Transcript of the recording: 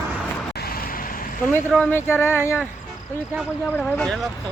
તો મિત્રો, અમે અત્યારે અહીંયા ક્યાં પહોંચ્યા આપણે ભાઈ?